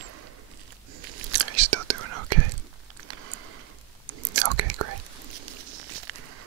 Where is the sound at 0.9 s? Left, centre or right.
Right.